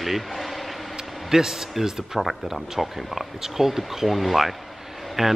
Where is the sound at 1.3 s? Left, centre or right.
Centre.